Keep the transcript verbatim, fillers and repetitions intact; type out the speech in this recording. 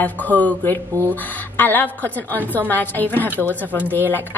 Have Coke, Red Bull. I love Cotton On so much. I even have the water from there. Like,